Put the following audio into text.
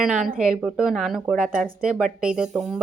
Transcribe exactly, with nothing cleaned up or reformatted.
ಅಂತ ಹೇಳ್ಬಿಟ್ಟು ನಾನು ಕೂಡ ತರಿಸ್ದೆ. ಬಟ್ ಇದು ತುಂಬ.